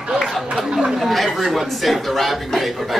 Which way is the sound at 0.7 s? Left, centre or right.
Centre.